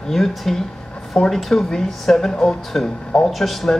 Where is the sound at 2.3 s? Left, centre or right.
Centre.